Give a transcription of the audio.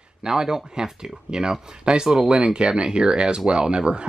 Now I don't have to, you know. Nice little linen cabinet here as well. Never